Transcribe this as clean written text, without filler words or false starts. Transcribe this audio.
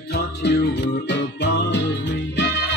Thought you were above me.